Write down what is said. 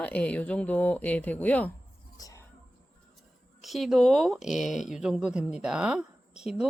예, 요 정도 예, 되고요. 자, 키도 예, 요 정도 됩니다. 키도.